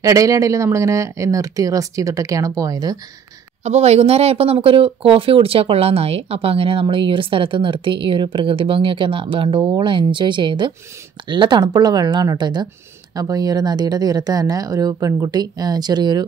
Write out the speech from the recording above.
ഇടയിലിടയിൽ നമ്മളിങ്ങനെ നിർത്തി റെസ്റ്റ് ചെയ്തിട്ടൊക്കെയാണ് പോയത്. അപ്പോൾ വൈകുന്നേരം ആയപ്പോൾ നമുക്കൊരു കോഫി കുടിച്ചാൽ കൊള്ളാമെന്നായി. അപ്പോൾ അങ്ങനെ നമ്മൾ ഈ ഒരു സ്ഥലത്ത് നിർത്തി ഈ ഒരു പ്രകൃതി ഭംഗിയൊക്കെ വേണ്ടോളം എൻജോയ് ചെയ്ത്, നല്ല തണുപ്പുള്ള വെള്ളമാണ് കേട്ടോ ഇത്. അപ്പോൾ ഈ ഒരു നദിയുടെ തീരത്ത് തന്നെ ഒരു പെൺകുട്ടി ചെറിയൊരു